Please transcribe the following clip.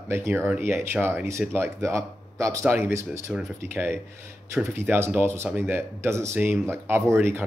Making your own EHR, and he said like the upstarting investment is 250K, $250,000 or something that doesn't seem like I've already kind